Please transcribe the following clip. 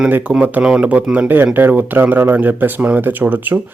అనేది ఎక్కువ మొత్తంలో ఉండబోతుందంటే ఎంటైర్ ఉత్తరాంధ్రలో అని చెప్పేసి మనమైతే చూడొచ్చు.